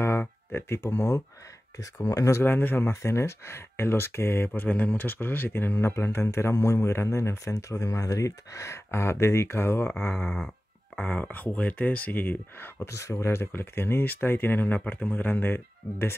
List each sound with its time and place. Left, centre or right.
0.5 s speech: left
0.9 s speech: left
2.0 s speech: left
2.4 s speech: left
2.9 s speech: left
4.6 s speech: left
11.0 s speech: left
12.8 s speech: left